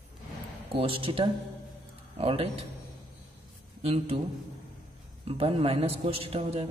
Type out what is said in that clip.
Cos theta, all right, into 1 minus cos theta हो जाएगा।